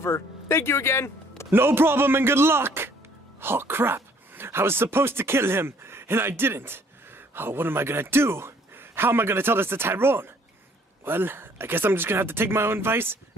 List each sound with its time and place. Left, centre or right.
0.0 s speech: left
1.5 s a man's voice: right